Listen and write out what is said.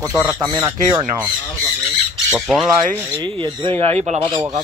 Cotorras también aquí o no? Claro, también. Pues ponla ahí. Ahí, y el drain ahí para la mata de aguacate.